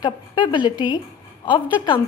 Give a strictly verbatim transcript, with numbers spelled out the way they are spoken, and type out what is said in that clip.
Capability of the company.